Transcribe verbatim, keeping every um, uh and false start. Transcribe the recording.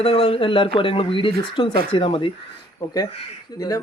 എല്ലാവർക്കും അറിയാം. നിങ്ങൾ വീഡിയോ ജസ്റ്റ് ഒന്ന് സെർച്ച് ചെയ്താൽ മതി. ഓക്കെ, ഇതിന്റെ.